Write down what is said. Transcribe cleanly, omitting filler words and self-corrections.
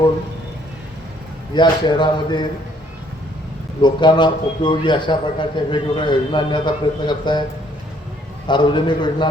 या शहरामध्ये लोकांना उपयोगी अशा प्रकारच्या वेगवेगळ्या योजना आणण्याचा प्रयत्न करतायत, सार्वजनिक योजना.